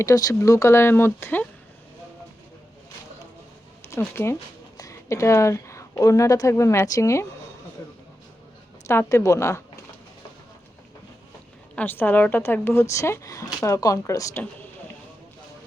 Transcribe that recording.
এটা হচ্ছে ব্লু কালারের মধ্যে। ওকে, এটার ওড়নাটা থাকবে ম্যাচিংয়ে, তাঁতে বোনা, আর সালোয়ারটা থাকবে হচ্ছে কন্ট্রাস্টে।